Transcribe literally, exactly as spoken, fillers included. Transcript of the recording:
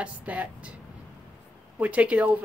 That would take it over.